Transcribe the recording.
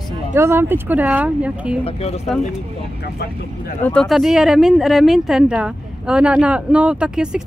Jo, vám teďko dá nějaký. Tak jo, tam. To tady je Remintenda. No, tak jestli.